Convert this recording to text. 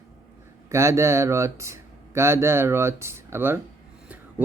কাদারত, কাদারত। আবার।